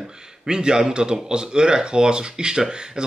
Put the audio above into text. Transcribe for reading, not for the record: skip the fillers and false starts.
Mindjárt mutatom, az öreg harcos, Isten, ez a